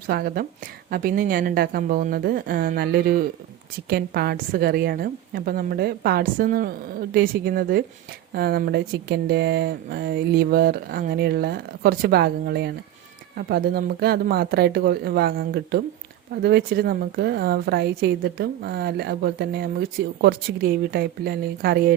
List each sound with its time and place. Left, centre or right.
0.1 s speech: right